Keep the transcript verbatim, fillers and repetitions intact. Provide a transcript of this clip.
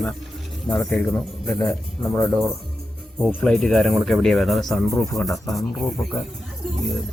നടത്തിയിരിക്കുന്നു. ഇതിന്റെ നമ്മുടെ door roof light കാര്യങ്ങളൊക്കെ എവിടെയാണ് വരുന്നത്? സൺ റൂഫ് കണ്ട, സൺ റൂഫൊക്കെ.